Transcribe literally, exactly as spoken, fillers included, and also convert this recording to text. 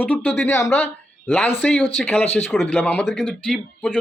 চতুর্থ দিনে আমরা লাঞ্চেই হচ্ছে খেলা শেষ করে দিলাম। আমাদের কিন্তু টি পর্যন্ত।